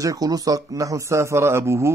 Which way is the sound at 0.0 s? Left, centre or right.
Right.